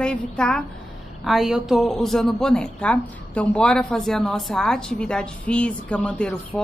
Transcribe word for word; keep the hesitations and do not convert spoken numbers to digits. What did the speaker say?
Evitar, aí eu tô usando o boné, tá? Então, bora fazer a nossa atividade física, manter o foco.